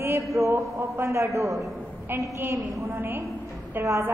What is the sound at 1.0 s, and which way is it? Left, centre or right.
Speech, right.